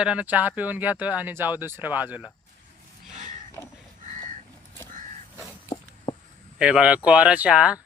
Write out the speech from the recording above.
चहा पिऊन घेतो आणि जाऊ दुसऱ्या बाजूला. हे बघा कोरा चहा.